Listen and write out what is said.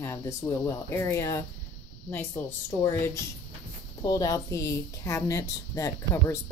Have this wheelwell area, nice little storage. Pulled out the cabinet that covers